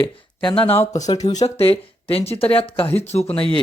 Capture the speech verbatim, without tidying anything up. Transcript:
त्यांना नाव कसं ठेवू शकते? त्यांची तर यात काहीच चूक नाहीये.